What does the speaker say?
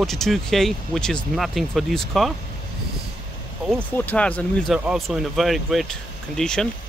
42K, which is nothing for this car. All four tires and wheels are also in a very great condition.